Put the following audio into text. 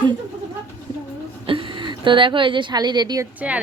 তো দেখো এই যে শালি রেডি হচ্ছে। আর।